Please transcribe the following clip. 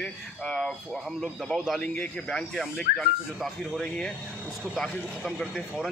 हम लोग दबाव डालेंगे कि बैंक के अमले की जानिब से जो ताख़ीर हो रही है उसको ताख़ीर को ख़त्म करते फ़ौरन।